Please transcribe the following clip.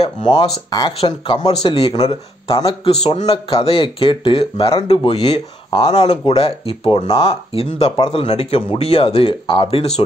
Mass action commercial இயக்குனர் தனக்கு சொன்ன கதையை கேட்டு மிரண்டு போய், ஆனாலும் கூட இப்போ நான் இந்த படத்தில் நடிக்க முடியாது அப்படின்னு சொல்லி.